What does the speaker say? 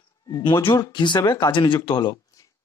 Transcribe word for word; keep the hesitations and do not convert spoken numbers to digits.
মজুর হিসেবে কাজে নিযুক্ত হলো।